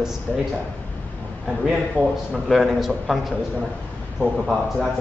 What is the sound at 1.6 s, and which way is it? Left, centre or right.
Speech, centre.